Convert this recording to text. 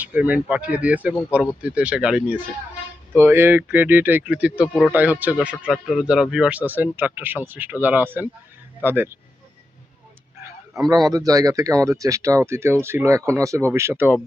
Payment পাঠিয়ে দিয়েছে এবং পরবর্তীতে এসে গাড়ি নিয়েছে। তো এর ক্রেডিট, এই কৃতিত্ব পুরোটাই হচ্ছে যশোর ট্রাক্টরের যারা ভিউয়ার্স আছেন, ট্রাক্টর সংশ্লিষ্ট যারা আছেন তাদের। আমরা আমাদের জায়গা থেকে আমাদের চেষ্টা অতীতেও ছিল, এখনও আছে, ভবিষ্যতেও।